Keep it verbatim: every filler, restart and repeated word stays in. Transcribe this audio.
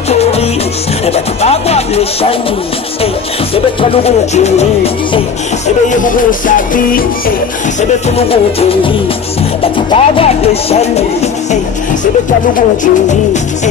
Bathi bakwableshani, sebeqala ukungijingisa, sebeyeka ukungisabisa, sebefuna ukungithengisa. Bathi bakwableshani, sebeqala ukungijingisa.